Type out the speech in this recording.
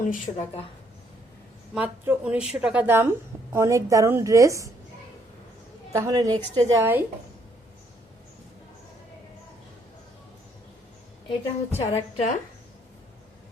1900 টাকা, মাত্র 1900 টাকা দাম। অনেক দারুণ ড্রেস। তাহলে নেক্সটে যাই। এটা হচ্ছে আর একটা।